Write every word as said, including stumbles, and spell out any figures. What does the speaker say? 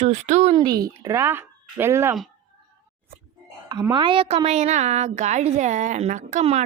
చూస్తూ ఉంది. రా వెళ్దాం. అమాయకమైన గాడిద నక్క మాట.